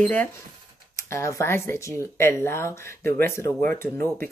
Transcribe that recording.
That I advise that you allow the rest of the world to know.